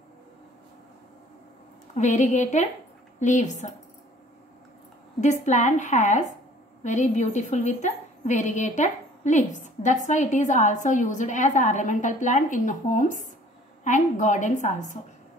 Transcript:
Variegated leaves. This plant has very beautiful with variegated leaves. That's why it is also used as ornamental plant in homes and gardens also.